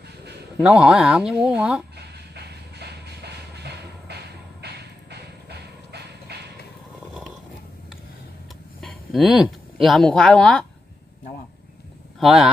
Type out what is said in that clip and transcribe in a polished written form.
Nấu hỏi à, không dám uống luôn á. Ừ, đi hỏi mùi khoai luôn á. Nóng không? Thôi à.